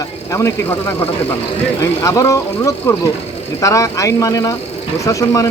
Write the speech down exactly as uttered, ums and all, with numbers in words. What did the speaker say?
এমন একটি ঘটনা ঘটাতে পারল। আমি আবারও অনুরোধ করব যে তারা আইন মানে না, প্রশাসন মানে।